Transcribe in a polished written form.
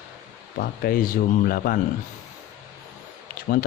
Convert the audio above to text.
Pakai zoom 8. Cuman.